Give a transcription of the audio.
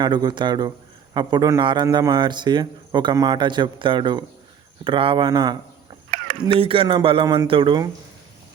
అడుగుతాడు. అప్పుడు నారద మహర్షి ఒక మాట చెప్తాడు. రావణ, నీకన్నా బలవంతుడు.